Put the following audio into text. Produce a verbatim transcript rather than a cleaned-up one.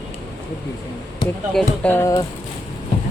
Cricket.